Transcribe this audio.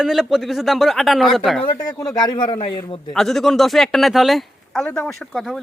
নিলে প্রতি পিসের দাম পড়বে 58,000 টাকা। 58,000 টাকা, কোনো গাড়ি ভাড়া নাই এর মধ্যে। আর যদি কোনো দর্শক একটা নেয় তাহলে? আলাদা আমার সাথে কথা বলে।